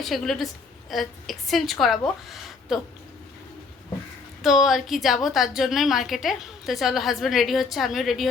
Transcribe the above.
সেগুলো একটু এক্সচেঞ্জ করাবো। তো তো আর কি যাবো তার জন্যই মার্কেটে। তো চলো, হাজব্যান্ড রেডি হচ্ছে, আমিও রেডি।